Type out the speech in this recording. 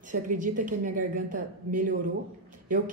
Você acredita que a minha garganta melhorou? Eu